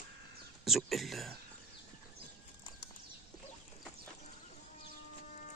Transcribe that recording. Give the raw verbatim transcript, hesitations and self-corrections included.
زق ال.